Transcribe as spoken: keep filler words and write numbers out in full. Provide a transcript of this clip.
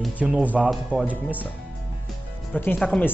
Que o novato pode começar. Para quem está começando,